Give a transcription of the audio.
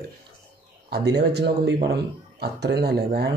അതിനെ വെച്ച് നോക്കുമ്പോൾ ഈ പടം അത്രയും നല്ല.